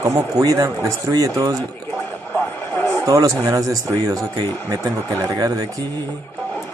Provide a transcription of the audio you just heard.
¿Cómo cuidan? Destruye todos los generales destruidos. Ok, me tengo que largar de aquí.